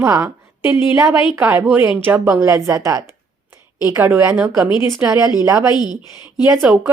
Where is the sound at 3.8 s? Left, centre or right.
Right.